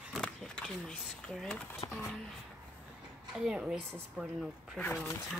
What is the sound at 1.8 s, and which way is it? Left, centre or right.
Speech, left.